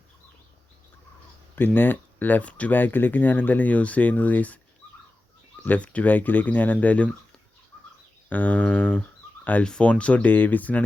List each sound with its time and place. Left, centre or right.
1.5 s speech: left
5.6 s speech: centre
8.3 s speech: centre